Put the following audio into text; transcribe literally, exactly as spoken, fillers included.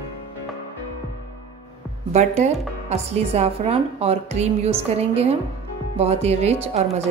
Butter, असली ज़ाफ़रान और cream use करेंगे हम। बहुत ही रिच और मज़े।